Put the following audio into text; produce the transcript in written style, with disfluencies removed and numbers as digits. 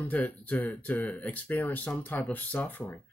To experience some type of suffering.